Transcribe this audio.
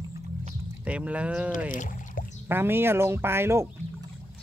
เต็มเลย ปามี่อย่าลงไปลูก